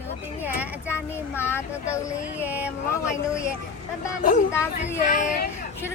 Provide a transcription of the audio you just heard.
တင်းရအကြနေ့မှာတုံတုံလေးရဲ့မမဝိုင်တို့ရဲ့တတမိသားစုရဲ့ရွှေ။